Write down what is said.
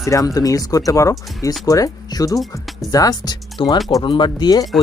Serum তুমি use করতে পারো। ইউজ করে শুধু জাস্ট তোমার কটন বাড দিয়ে।